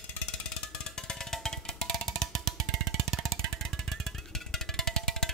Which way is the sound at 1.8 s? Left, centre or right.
Right.